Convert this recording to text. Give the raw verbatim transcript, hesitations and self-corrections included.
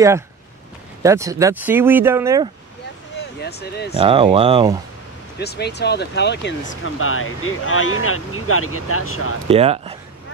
Yeah. That's, that's seaweed down there? Yes, it is. Yes, it is. Oh, wow. Just wait till all the pelicans come by. Dude, oh, you know, you got to get that shot. Yeah.